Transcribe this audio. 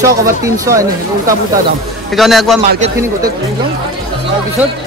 ক'ৰবাত 300, এনে উল্টা পুল্টা দাম। সেইকাৰণে একবাৰ মাৰ্কেটখিনি গোটেই ঘূৰি লওঁ, তাৰপিছত।